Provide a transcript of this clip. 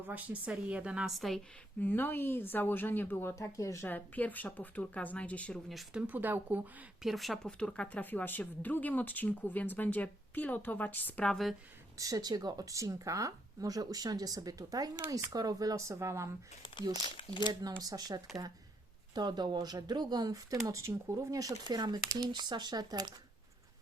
Właśnie serii 11. No i założenie było takie, że pierwsza powtórka znajdzie się również w tym pudełku. Pierwsza powtórka trafiła się w drugim odcinku, więc będzie pilotować sprawy trzeciego odcinka. Może usiądzie sobie tutaj. No i skoro wylosowałam już jedną saszetkę, to dołożę drugą. W tym odcinku również otwieramy 5 saszetek.